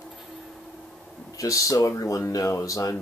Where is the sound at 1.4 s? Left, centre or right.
Left.